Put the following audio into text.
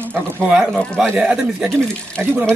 Ako poa, unakubali hata miziki, lakini kuna.